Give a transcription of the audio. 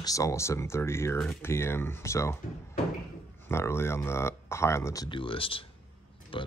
It's almost 7:30 here PM, so not really on the high on the to-do list. But